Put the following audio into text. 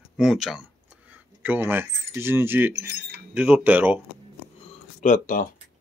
むーちゃん、今日お前、一日出とったやろ？どうやった？